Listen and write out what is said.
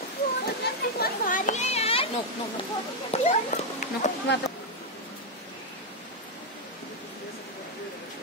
बहुत भारी है यार। No no no no.